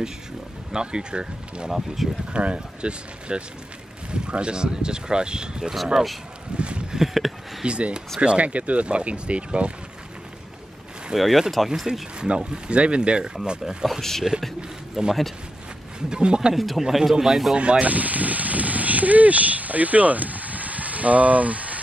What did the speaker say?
Not future. No, not future. Current. Just Present. Just crush. Yeah, just crush. He's there. Chris can't get through the talking stage, bro. Wait, are you at the talking stage? No. He's not even there. I'm not there. Oh shit. Don't mind. Don't mind. Don't mind. Don't mind. Don't mind. Sheesh. How you feeling?